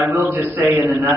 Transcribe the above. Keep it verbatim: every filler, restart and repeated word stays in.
I will just say in a